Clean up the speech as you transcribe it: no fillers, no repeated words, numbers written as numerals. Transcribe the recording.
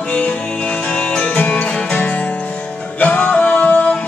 Long.